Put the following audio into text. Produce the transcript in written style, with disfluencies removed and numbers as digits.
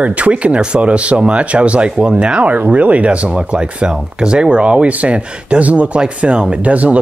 Tweaking their photos so much, I was like, well, now it really doesn't look like film, because they were always saying, doesn't look like film. It doesn't look.